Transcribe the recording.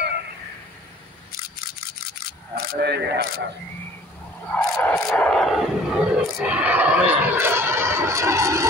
And there you have it.